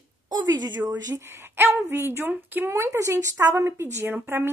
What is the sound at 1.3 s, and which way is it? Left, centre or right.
Speech, right.